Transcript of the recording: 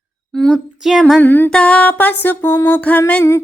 ముత్యమంతా పసుపు ముఖమెంత.